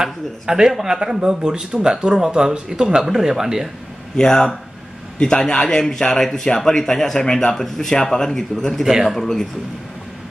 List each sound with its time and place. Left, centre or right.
0.0 s speech: centre
4.2 s speech: centre
8.8 s speech: centre
9.1 s speech: centre